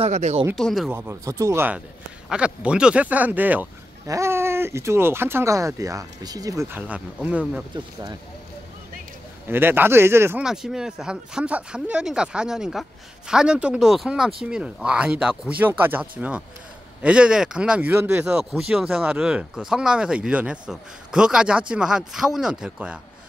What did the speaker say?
내가 엉뚱한 데로 와버려. 저쪽으로 가야 돼. 아까 먼저 셌었는데 이쪽으로 한참 가야 돼야. CGV 가려면. 어메 어쩔 수가. 근데 나도 예전에 성남 시민했어. 한 3, 3년인가 4년인가? 4년 정도 성남 시민을. 아, 아니다. 고시원까지 합치면. 예전에 강남 유연도에서 고시원 생활을 그 성남에서 1년 했어. 그것까지 합치면 한 4, 5년 될 거야.